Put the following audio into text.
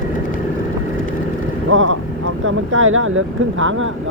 ก็เอาก็มันใกล้แล้วเหลือครึ่งถังอะ